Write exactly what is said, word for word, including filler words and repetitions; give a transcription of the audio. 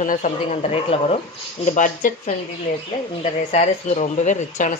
Something அந்த ரேட்டில் வரும். இந்த பட்ஜெட் ஃப்ரெண்ட்லி ரேட்டில் இந்த சாரீஸ் வந்து ரொம்பவே ரிச்சான.